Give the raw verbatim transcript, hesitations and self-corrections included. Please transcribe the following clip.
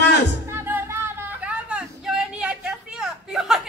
Más. Calma, yo venía aquí así, va.